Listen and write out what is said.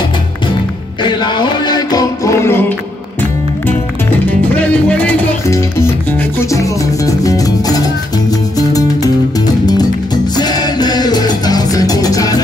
En la olla y con color. Freddy Huevito, escúchalo. Si el negro está, se escucha.